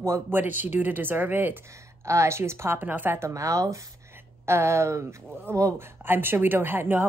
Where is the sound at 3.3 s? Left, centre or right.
Right.